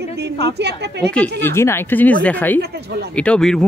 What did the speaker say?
ওকে, again আরেকটা জিনিস দেখাই, এটাও বীরভূম।